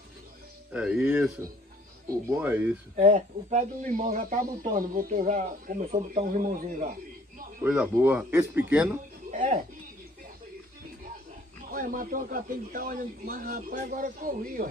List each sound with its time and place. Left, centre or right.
0.7 s speech: centre
3.0 s speech: right
7.6 s speech: centre
9.3 s speech: right
11.7 s speech: right